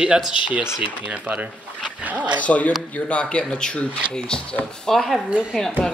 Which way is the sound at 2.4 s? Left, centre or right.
Left.